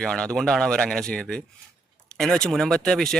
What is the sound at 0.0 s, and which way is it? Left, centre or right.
Speech, centre.